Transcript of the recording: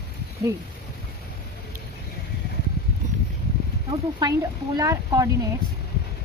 3. Now to find polar coordinates,